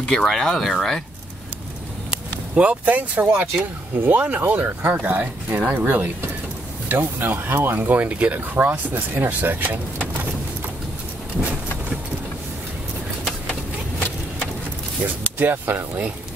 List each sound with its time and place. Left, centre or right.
0.2 s speech: centre
2.5 s speech: right
8.5 s speech: right
15.3 s speech: right